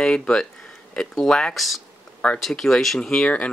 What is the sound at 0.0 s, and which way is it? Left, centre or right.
Speech, centre.